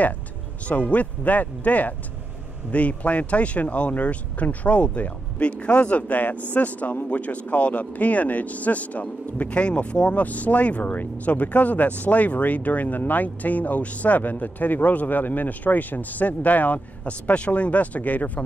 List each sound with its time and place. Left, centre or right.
0.7 s speech: left